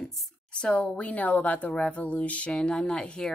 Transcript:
So we know about the revolution. I'm not here.